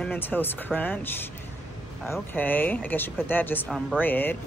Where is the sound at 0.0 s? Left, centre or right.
Centre.